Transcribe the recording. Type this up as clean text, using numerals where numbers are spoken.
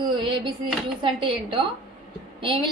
ABC juice అంటే ఏంటో. ఏమి.